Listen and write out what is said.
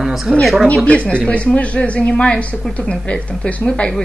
У нас хорошо Нет, не бизнес, то есть мы же занимаемся культурным проектом, то есть мы